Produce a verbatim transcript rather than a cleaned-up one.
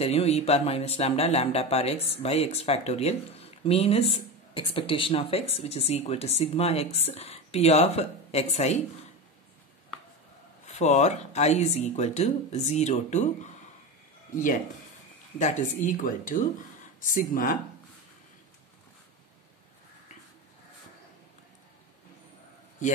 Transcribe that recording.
தெரியும், e power minus lambda lambda power x by x factorial. Mean is expectation of x, which is equal to sigma x p of xi for I is equal to zero to n, that is equal to sigma.